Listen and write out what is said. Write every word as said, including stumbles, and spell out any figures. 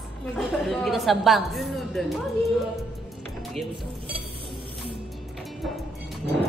Doon kita sa bangs. Bigay mo sa...